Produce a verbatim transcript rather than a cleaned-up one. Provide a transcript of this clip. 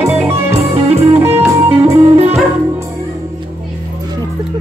(no speech)